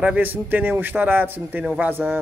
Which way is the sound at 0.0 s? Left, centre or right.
Right.